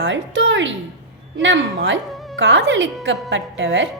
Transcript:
தோழி. நம்மால் காதலிக்கப்பட்டவர்.